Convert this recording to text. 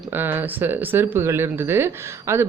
செருப்புகள் இருந்தது. அது.